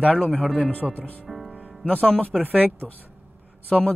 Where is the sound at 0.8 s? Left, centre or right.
Right.